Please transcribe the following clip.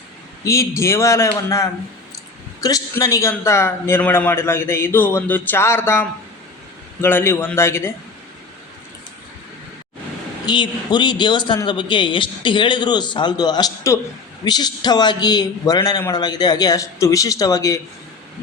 ಈ ದೇವಾಲಯವನ್ನು ಕೃಷ್ಣನಿಗಂತ ನಿರ್ಮಾಣ ಮಾಡಲಾಗಿದೆ. ಇದು ಒಂದು ಚಾರ್ಧಾಮ್ಗಳಲ್ಲಿ ಒಂದಾಗಿದೆ. ಈ ಪುರಿ ದೇವಸ್ಥಾನದ ಬಗ್ಗೆ ಎಷ್ಟು ಹೇಳಿದರೂ ಸಾಲದು, ಅಷ್ಟು ವಿಶಿಷ್ಟವಾಗಿ ವರ್ಣನೆ ಮಾಡಲಾಗಿದೆ. ಹಾಗೆ ಅಷ್ಟು ವಿಶಿಷ್ಟವಾಗಿ.